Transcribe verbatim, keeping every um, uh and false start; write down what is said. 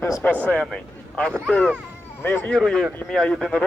Спасений. А хто не вірує в ім'я єдинородного,